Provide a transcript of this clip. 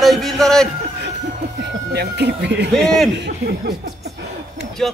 Đây, Vin ra đây. Ném kịp. Vin. Trước.